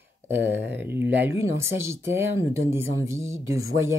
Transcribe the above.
La lune en Sagittaire nous donne des envies de voyager.